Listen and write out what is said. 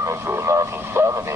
In 1970.